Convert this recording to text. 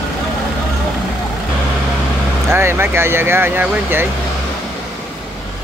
Đây máy cày giờ ra nha quý anh chị.